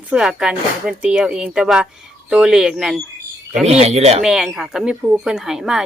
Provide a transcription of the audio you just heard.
เฟือกันก็ให้เพิ่นตีเอาเอง แต่ว่าตัวเลขนั่น ก็มีให้อยู่แล้ว แม่นค่ะ ก็มีผู้เพิ่นให้มา